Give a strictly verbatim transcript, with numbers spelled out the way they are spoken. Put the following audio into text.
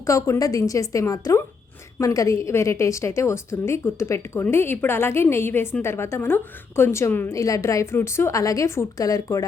కాకుండా దించేస్తే మాత్రం మనకి అది వేరే టేస్ట్ అయితే వస్తుంది, గుర్తుపెట్టుకోండి. ఇప్పుడు అలాగే నెయ్యి వేసిన తర్వాత మనం కొంచెం ఇలా డ్రై ఫ్రూట్స్ అలాగే ఫుడ్ కలర్ కూడా.